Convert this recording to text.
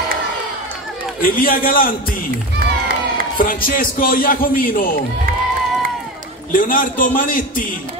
Elia Galanti, Francesco Iacomino, Leonardo Manetti.